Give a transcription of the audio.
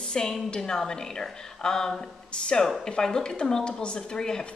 Same denominator. So if I look at the multiples of 3, I have